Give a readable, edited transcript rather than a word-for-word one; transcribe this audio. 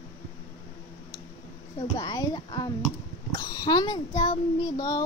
So guys, comment down below.